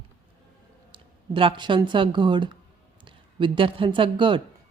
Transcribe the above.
द्राक्षांचा घड, विद्यार्थ्यांचा गट.